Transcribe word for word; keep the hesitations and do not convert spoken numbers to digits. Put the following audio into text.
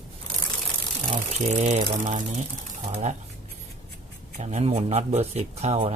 โอเค ประมาณนี้พอละ จากนั้นหมุนน็อตเบอร์สิบเข้านะ